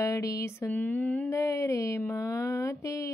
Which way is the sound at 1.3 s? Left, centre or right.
Left.